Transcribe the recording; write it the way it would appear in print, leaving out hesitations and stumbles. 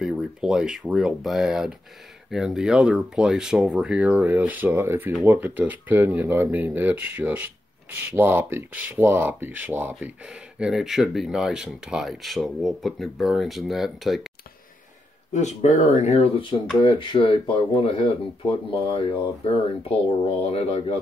be replaced real bad. And the other place over here is, if you look at this pinion, I mean, it's just sloppy, sloppy, sloppy. And it should be nice and tight. So we'll put new bearings in that and take this bearing here that's in bad shape. I went ahead and put my bearing puller on it. I've got